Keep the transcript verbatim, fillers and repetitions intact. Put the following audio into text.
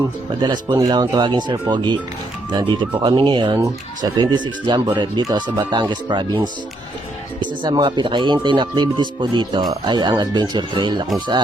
Madalas po nila akong tawagin Sir Pogi. Nandito po kami ngayon sa twenty-six Jamborette dito sa Batangas Province. Isa sa mga pinakaiintay na activities po dito ay ang Adventure Trail na kung saan